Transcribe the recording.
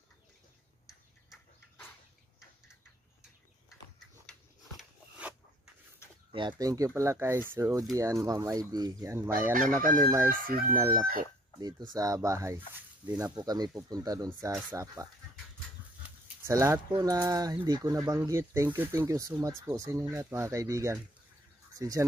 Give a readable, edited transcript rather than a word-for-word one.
Yeah, thank you pala kay Sir Odi and Ma'am Ivy. Yan, may ano na kami, may signal na po dito sa bahay. Hindi na po kami pupunta doon sa Sapa. Sa lahat po na hindi ko nabanggit, thank you so much po sa inyong lahat, mga kaibigan. Sinsya.